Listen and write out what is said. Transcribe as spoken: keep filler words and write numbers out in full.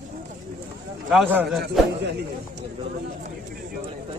लाओ सर।